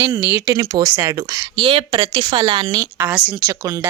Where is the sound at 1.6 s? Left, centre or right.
Right.